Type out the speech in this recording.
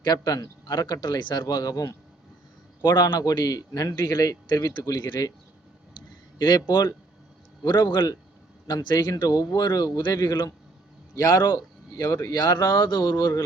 Captain அறக்கட்டளை சார்பாகவும் கோடான கோடி நன்றிகளை தெரிவித்துக் கொள்கிறேன். இதேபோல் உறவுகள் நம் செய்கின்ற ஒவ்வொரு உதவிகளும் யாராவது ஒருவர்கள்.